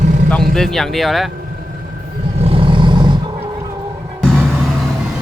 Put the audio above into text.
ต้องดึงอย่างเดียวแล้ว